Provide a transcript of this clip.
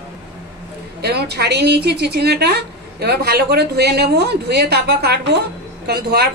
এরকম ছাড়িয়ে নিয়েছি চিচিঙ্গাটা। এবার ভালো করে ধুয়ে নেব, ধুয়ে তারপর কাটবো, কারণ ধোয়ার।